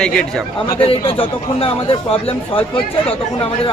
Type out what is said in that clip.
Gate জাম? আমাদের এটা যতক্ষণ না আমাদের প্রবলেম সলভ হচ্ছে ততক্ষণ আমাদের।